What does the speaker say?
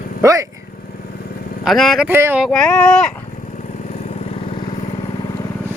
เฮ้ย อางาก็เทออกวะ